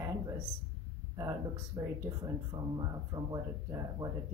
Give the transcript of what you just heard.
Canvas looks very different from what it.